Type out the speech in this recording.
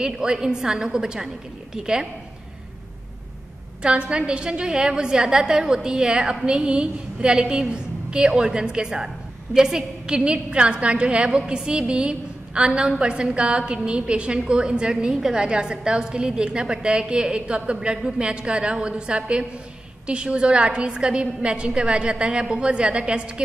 और इंसानों को बचाने के लिए, ठीक है। ट्रांसप्लांटेशन जो है वो ज़्यादातर होती है अपने ही रिलेटिव्स के ऑर्गन्स के साथ। जैसे किडनी ट्रांसप्लांट जो है वो किसी भी अननोन पर्सन का किडनी पेशेंट को इंसर्ट नहीं करवाया जा सकता। उसके लिए देखना पड़ता है कि एक तो आपका blood group match कर रहा हो, दूसरा आपके टिश्यूज़ और आर्टरीज़ का भी मैचिंग करवाया जाता है। बहुत ज़्यादा टेस्ट के।